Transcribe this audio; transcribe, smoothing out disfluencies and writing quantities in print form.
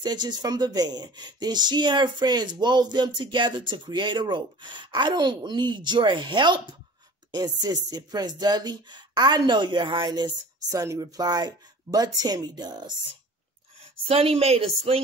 Extensions from the van. Then she and her friends wove them together to create a rope. "I don't need your help," insisted Prince Dudley. "I know, Your Highness," Sunny replied, "but Timmy does." Sunny made a sling.